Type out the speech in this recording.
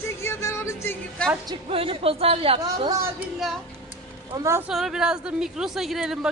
Çekiyor, ben onu çekiyorum. Açık böyle pazar yaptı. Vallahi billahi. Ondan sonra biraz da Migros'a girelim.